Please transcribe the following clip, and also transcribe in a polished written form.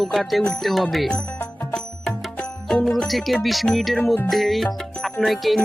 নৌকাতে উঠতে হবে। 15 থেকে 20 মিনিটের মধ্যেই আপনাকে।